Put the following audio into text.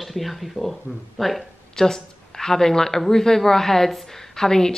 To be happy for. Like just having like a roof over our heads, having each